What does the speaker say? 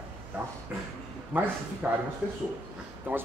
Tá? Mas ficaram as pessoas. Né? Então as